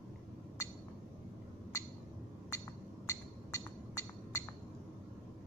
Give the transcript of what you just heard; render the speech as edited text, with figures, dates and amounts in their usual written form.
(no speech)